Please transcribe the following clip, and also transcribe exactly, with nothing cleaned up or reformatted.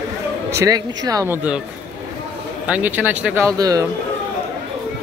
Çilek niçin almadık? Ben geçen ay çilek aldım.